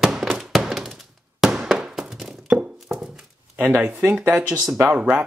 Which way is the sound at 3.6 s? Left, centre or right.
Centre.